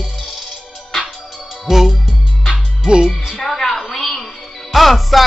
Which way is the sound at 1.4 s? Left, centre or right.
Centre.